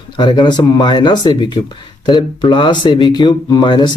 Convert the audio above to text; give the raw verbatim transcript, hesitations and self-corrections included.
আর এখানে আছে minus A B cube. তাহলে plus A B cube minus.